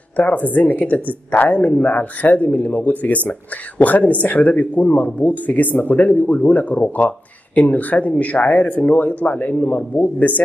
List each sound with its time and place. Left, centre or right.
0.2 s speech: left